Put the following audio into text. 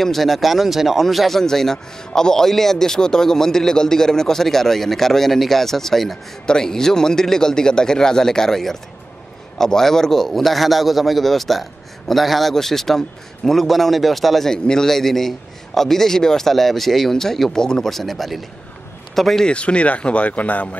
नियम छैन, कानुन छैन, अनुशासन छैन। अब अहिले यहाँ देशको तपाईँको मन्त्रीले गल्ती गर्यो भने कसरी कारवाही गर्ने? कारवाही गर्ने निकाय छ? छैन। तर हिजो मन्त्रीले गल्ती गर्दाखेरि राजाले कारवाही गर्थे। अब भयभरको हुँदा खाँदाको तपाईँको व्यवस्था, हुँदा खाँदाको सिस्टम, मुलुक बनाउने व्यवस्थालाई चाहिँ मिल्गाइदिने। अब विदेशी व्यवस्था ल्याएपछि यही हुन्छ, यो भोग्नुपर्छ नेपालीले। तपाईँले सुनिराख्नु भएको नाम।